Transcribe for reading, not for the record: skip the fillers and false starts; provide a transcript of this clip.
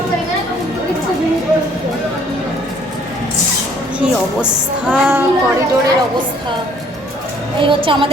কি অবস্থা, করিডোরের অবস্থা। এই হচ্ছে আমাদের।